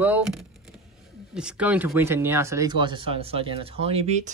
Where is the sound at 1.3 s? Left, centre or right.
Centre.